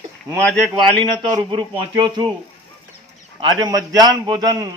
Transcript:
હું આજે એક વાલીને તો રૂબરૂ પહોંચ્યો છું. આજે મધ્યાહન ભોજન.